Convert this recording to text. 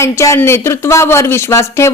यांच्या नेतृत्वावर विश्वास ठेवा.